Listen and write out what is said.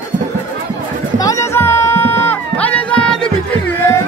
Bajeza, bajeza,